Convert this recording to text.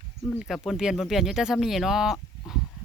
มันก็ปนเปลี่ยนปนเปลี่ยนอยู่แต่ส่ำนี้เนาะ